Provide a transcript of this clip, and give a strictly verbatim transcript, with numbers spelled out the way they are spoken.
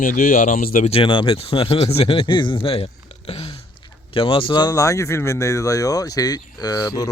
Diyor ya aramızda bir cenabet var senin yüzünden ya. Kemal Sunal'ın hangi filmindeydi dayı o? Şey e, bu.